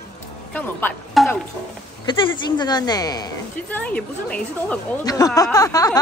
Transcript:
这样怎么办？再5筹。可这是金正恩呢。金正恩也不是每一次都很欧的啊。